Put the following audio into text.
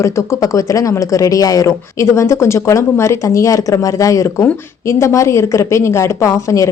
ஒரு தொக்கு பக்குவத்தில் நம்மளுக்கு ரெடி ஆயிரும். இது வந்து கொஞ்சம் குழம்பு மாதிரி தண்ணியாக இருக்கிற மாதிரி தான் இருக்கும். இந்த மாதிரி இருக்கிறப்ப நீங்கள் அடுப்பை ஆஃப் பண்ணிடுங்க.